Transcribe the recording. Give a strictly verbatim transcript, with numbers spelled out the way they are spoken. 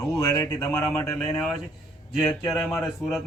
નવું વેરાયટી તમારા માટે લઈને આવ્યા છે, જે અત્યારે અમારે સુરત.